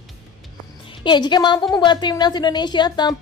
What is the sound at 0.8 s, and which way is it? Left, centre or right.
A woman's voice, centre.